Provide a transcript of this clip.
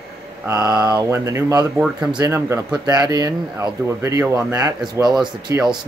When the new motherboard comes in, I'm going to put that in. I'll do a video on that as well as the TL.